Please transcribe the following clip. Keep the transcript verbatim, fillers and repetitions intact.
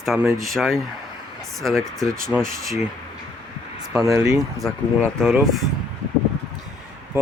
Korzystamy dzisiaj z elektryczności z paneli, z akumulatorów.